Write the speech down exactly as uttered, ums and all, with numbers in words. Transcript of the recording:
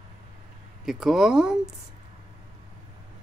Hier kommt's.